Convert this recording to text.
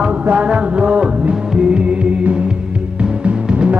Alta nam Zovnići.